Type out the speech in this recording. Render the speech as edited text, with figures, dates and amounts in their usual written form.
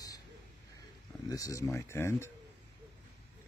And this is my tent.